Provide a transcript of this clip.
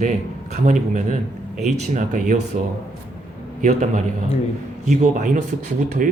가만히 보면은 h는 아까 얘였어. 얘였단 말이야. 이거 마이너스 9부터 1.